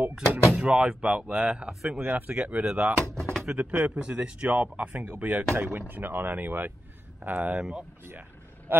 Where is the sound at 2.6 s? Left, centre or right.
Centre.